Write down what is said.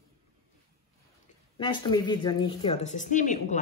Nešto mi video nije htio da se snimi, uglavnom.